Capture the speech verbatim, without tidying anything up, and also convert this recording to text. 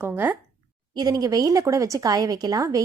இதை நீங்கள் வெயிலில் கூட வச்சு காய வைக்கலாம்.